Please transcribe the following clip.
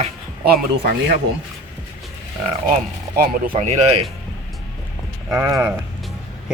อ้อมมาดูฝั่งนี้ครับผม อ้อมมาดูฝั่งนี้เลย